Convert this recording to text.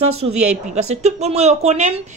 Sou VIP. Paske tout moun mwen yo konnen m.